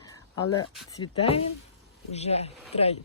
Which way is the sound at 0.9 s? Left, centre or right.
Centre.